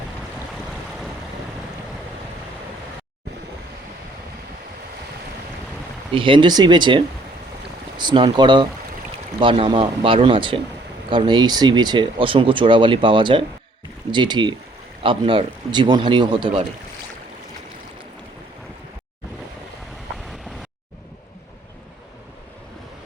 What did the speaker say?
এই Henry C বিচে স্নান করা বা নামা বারণ আছে, কারণ এই সি বিচে অসংখ্য চোরাবালি পাওয়া যায়, যেটি আপনার জীবনহানিও হতে পারে।